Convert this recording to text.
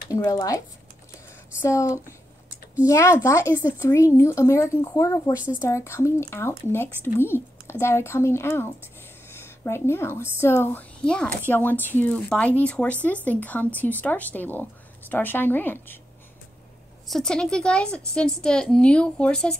In real life. So yeah, that is the three new American Quarter Horses that are coming out next week, that are coming out right now. So yeah, if y'all want to buy these horses, then come to Star Stable, Starshine Ranch. So technically, guys, since the new horse has